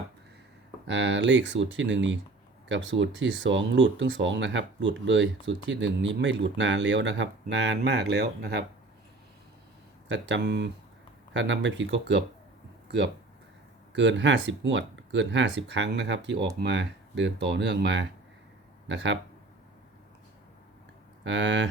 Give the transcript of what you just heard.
เลขสูตรที่ 1 นี้กับสูตรที่ 2 หลุดทั้งสองนะครับ หลุดเลยสูตรที่ 1 นี้ไม่หลุดนานแล้วนะครับ นานมากแล้วนะครับ ถ้านับไม่ผิดก็เกือบเกิน 50 งวด เกิน 50 ครั้งนะครับ ที่ออกมาเดินต่อเนื่องมานะครับ